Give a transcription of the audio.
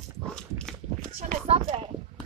Še nezaber.